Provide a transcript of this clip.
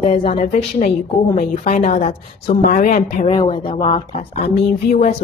There's an eviction and you go home and you find out that so Maria and Pere were the wild cards. I mean, viewers